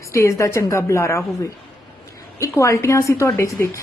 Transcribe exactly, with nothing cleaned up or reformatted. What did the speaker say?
سٹیج دا چنگا بلارا ہووے۔ ایہہ کوالٹیاں اسیں تہاڈے چ دیکھیاں۔